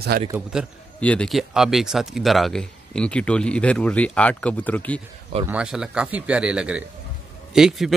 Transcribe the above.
सारे कबूतर ये देखिए अब एक साथ इधर आ गए, इनकी टोली इधर उड़ रही 8 कबूतरों की, और माशाल्लाह काफ़ी प्यारे लग रहे। एक फीमेल।